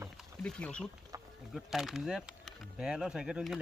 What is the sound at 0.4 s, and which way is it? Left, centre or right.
Speech, centre.